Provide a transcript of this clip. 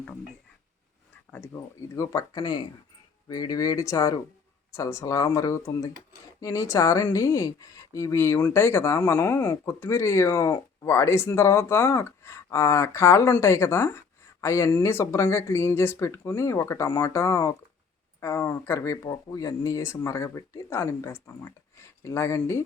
ఉంటుంది. అదిగో ఇదిగో పక్కనే వేడి వేడి చారు చలసలా మరుగుతుంది. నేను ఈ చారండి, ఇవి ఉంటాయి కదా, మనం కొత్తిమీర వాడేసిన తర్వాత కాళ్ళు ఉంటాయి కదా, అవన్నీ శుభ్రంగా క్లీన్ చేసి పెట్టుకుని ఒక టమాటా, కరివేపాకు ఇవన్నీ వేసి మరగపెట్టి తాలింపేస్తాం అన్నమాట. ఇలాగండి.